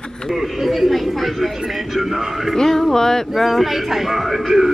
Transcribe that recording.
This is my type right here. You know what, bro? This is my type.